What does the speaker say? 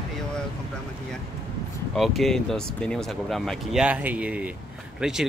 Yo voy a comprar maquillaje. Ok, entonces venimos a comprar maquillaje y Richie.